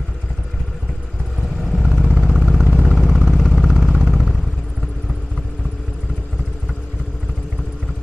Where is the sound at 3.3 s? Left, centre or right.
Centre.